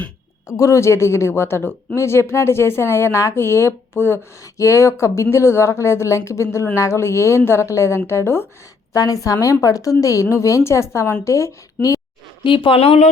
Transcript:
గురూజీ దగ్గరికి పోతాడు. మీరు చెప్పినట్టు చేశానయ్యా, నాకు ఏ యొక్క బిందెలు దొరకలేదు, లంకి బిందెలు నగలు ఏం దొరకలేదంటాడు. దానికి సమయం పడుతుంది, నువ్వేం చేస్తావంటే నీ పొలంలో.